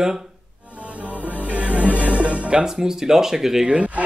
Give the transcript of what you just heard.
Ganz smooth die Lautstärke regeln.